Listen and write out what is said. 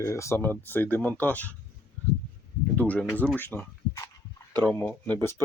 Саме цей демонтаж дуже незручно, травмонебезпечно.